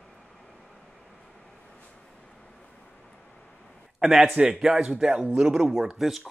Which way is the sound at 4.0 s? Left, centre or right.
Centre.